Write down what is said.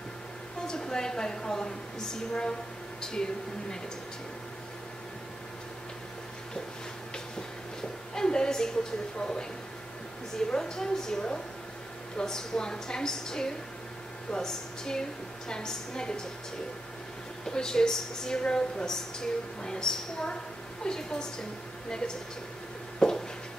Multiplied by the column 0, 2, and negative 2. And that is equal to the following. 0 times 0 plus 1 times 2 plus 2 times negative 2, which is 0 plus 2 minus 4, which equals to negative 2.